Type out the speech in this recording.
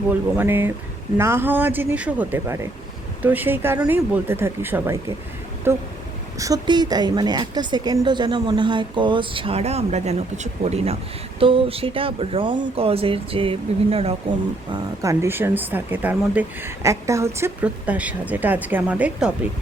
বলবো, মানে না হওয়া জিনিসও হতে পারে। তো সেই কারণেই বলতে থাকি সবাইকে। তো সত্যিই তাই, মানে একটা সেকেন্ডও যেন মনে হয় কজ ছাড়া আমরা যেন কিছু করি না। তো সেটা রং কজের যে বিভিন্ন রকম কন্ডিশনস থাকে, তার মধ্যে একটা হচ্ছে প্রত্যাশা, যেটা আজকে আমাদের টপিক।